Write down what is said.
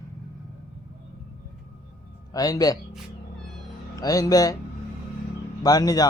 અહીં બે, અહીં બે, બહાર નહીં.